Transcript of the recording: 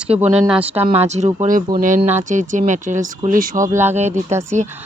আজকে বোনের নাচটা মাঝের উপরে বোনের নাচের যে ম্যাটেরিয়ালসগুলি সব লাগাই দিতাছি।